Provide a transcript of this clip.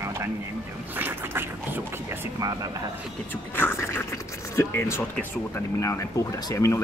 Otan suki ja sit mä otan vähän ketsupia. En sotke suuta, niin minä olen puhdas ja minulle.